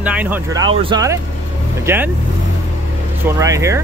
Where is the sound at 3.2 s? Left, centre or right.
Centre.